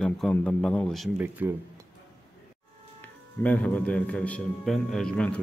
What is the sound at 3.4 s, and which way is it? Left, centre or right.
A man's voice, centre.